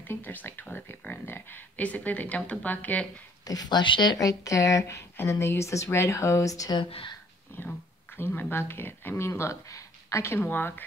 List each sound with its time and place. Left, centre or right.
0.1 s speech: left
3.4 s speech: left
8.2 s speech: left